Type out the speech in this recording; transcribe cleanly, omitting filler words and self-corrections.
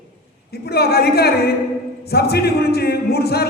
ఇప్పుడు ఒక అధికారి సబ్సిడీ గురించి 3 సార్లు.